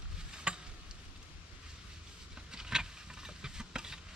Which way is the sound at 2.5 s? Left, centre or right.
Centre.